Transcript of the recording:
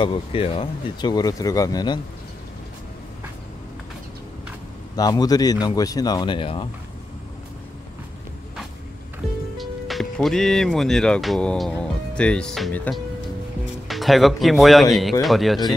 가볼게요. 이쪽으로 들어가면은 나무들이 있는 곳이 나오네요. 불이문이라고 되어 있습니다. 태극기 모양이 그려진.